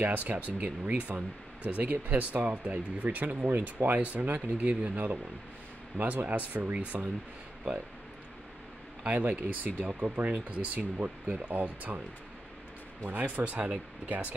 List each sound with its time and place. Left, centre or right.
0.0 s speech: right
9.0 s speech: right
13.1 s speech: right